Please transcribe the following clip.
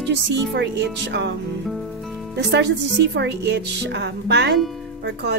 You see for each, the stars that you see for each pan or column.